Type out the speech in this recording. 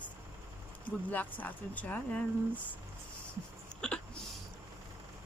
Good luck sa ating challenge.